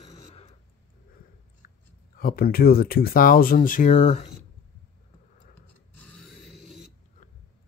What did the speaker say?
Up into the 2000s here.